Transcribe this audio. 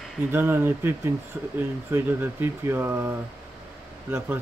Il donne un épée puis une feuille de papier, puis la.